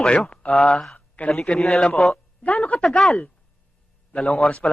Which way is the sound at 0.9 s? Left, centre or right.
Left.